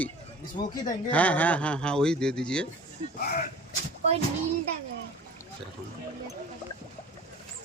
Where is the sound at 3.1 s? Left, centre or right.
Left.